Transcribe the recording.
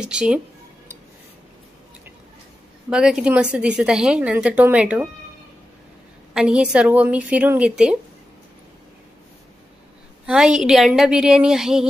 मिरची बघा किती मस्त दिसत आहे. नंतर टोमॅटो आणि हे सर्व मी फिरून घेते. हा अंडा बिर्याणी आहे. ही.